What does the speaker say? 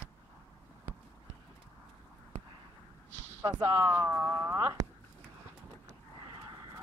Baza.